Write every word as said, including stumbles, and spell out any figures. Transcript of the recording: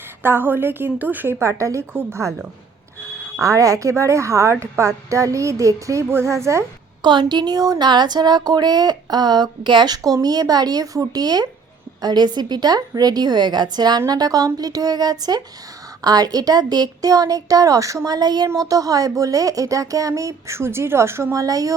তাহলে কিন্তু সেই পাটালি খুব ভালো। আর একেবারে হার্ড পাটালি দেখলেই বোঝা যায়। কন্টিনিউ নাড়াচাড়া করে গ্যাস কমিয়ে বাড়িয়ে ফুটিয়ে রেসিপিটা রেডি হয়ে গেছে, রান্নাটা কমপ্লিট হয়ে গেছে। আর এটা দেখতে অনেকটা রসমালাইয়ের মতো হয় বলে এটাকে আমি সুজির রসমালাইও।